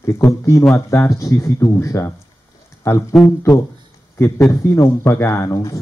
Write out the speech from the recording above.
Che continua a darci fiducia, al punto che perfino un pagano, un